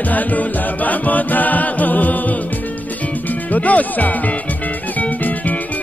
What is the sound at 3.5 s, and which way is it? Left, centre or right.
Music, left.